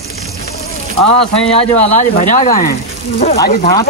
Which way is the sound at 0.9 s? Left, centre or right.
Right.